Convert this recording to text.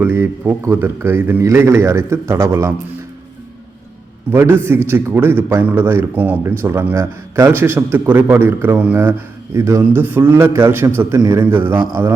வலியை போக்குவதற்கு இதன் இலைகளை அரைத்து தடவலாம். வடு சிகிச்சைக்கு கூட இது பயனுள்ளதாக இருக்கும் அப்படின்னு சொல்கிறாங்க. கால்சியம் சத்து குறைபாடு இருக்கிறவங்க இது வந்து ஃபுல்லாக கால்சியம் சத்து நிறைந்தது தான். அதனால்.